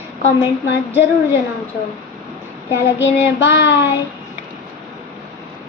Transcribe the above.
કોમેન્ટમાં જરૂર જણાવજો. ત્યાં લગીને બાય.